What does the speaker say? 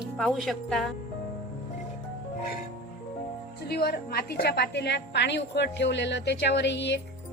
पाहू शकता. चुलीवर मातीच्या पातेल्यात पाणी उकळत ठेवलेलं, त्याच्यावरही एक.